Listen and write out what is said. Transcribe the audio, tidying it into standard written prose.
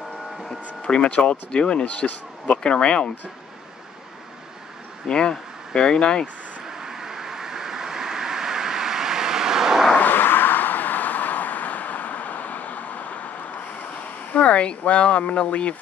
That's pretty much all it's doing is just looking around. Yeah, very nice. Alright, well, I'm going to leave